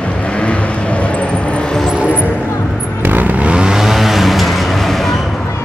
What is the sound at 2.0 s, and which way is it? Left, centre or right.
Music, right.